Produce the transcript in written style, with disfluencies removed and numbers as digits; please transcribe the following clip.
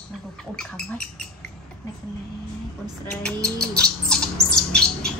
អូនខំហើយណែកណែកូនស្រី។